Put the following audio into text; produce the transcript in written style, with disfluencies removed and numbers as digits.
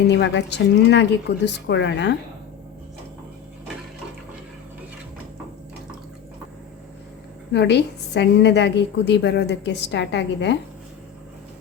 ಇವಾಗ ಚೆನ್ನಾಗಿ ಕುದಿಸ್ಕೊಳ್ಳೋಣ. ನೋಡಿ, ಸಣ್ಣದಾಗಿ ಕುದಿ ಬರೋದಕ್ಕೆ ಸ್ಟಾರ್ಟ್ ಆಗಿದೆ.